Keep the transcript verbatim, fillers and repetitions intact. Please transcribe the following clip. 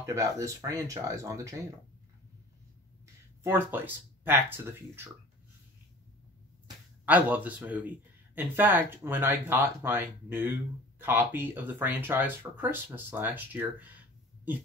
About this franchise on the channel. Fourth place, Back to the Future. I love this movie. In fact, when I got my new copy of the franchise for Christmas last year,